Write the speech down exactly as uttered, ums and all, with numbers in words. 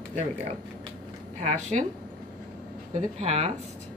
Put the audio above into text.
There we go. Passion for the past.